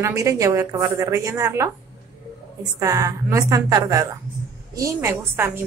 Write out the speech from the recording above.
Bueno, miren, ya voy a acabar de rellenarlo. No es tan tardado. Y me gusta a mí.